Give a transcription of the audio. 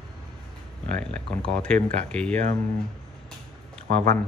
Đấy, lại còn có thêm cả cái hoa văn.